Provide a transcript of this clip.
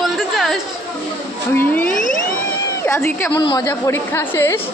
বলতে চাস? আজকে কেমন মজা, পরীক্ষা শেষ।